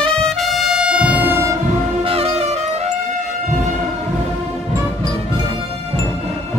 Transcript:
(no speech)